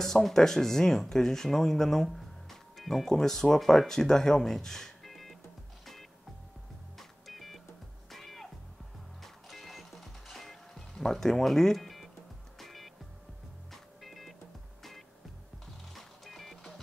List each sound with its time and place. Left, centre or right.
0.0 s speech: centre
7.0 s music: centre